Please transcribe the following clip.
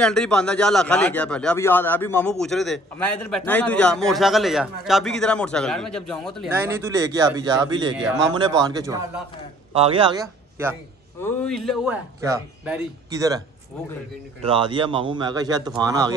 Entry बांधा जा, लाखा लेके आ पहले। अभी याद है, अभी मामू पूछ रहे थे। मैं इधर बैठा। नहीं, तू जा, मोटरसाइकिल ले जा। चाबी किधर है मोटरसाइकिल की? मैं जब जाऊंगा तो ले। नहीं, तू लेके आ, अभी जा, अभी लेके आ। मामू ने बांध के छोड़। आ गया, आ गया। क्या? वो है। क्या? बैरी। किधर है? वो डरा दिया मामू, मैं कहा शायद तूफान आ गया।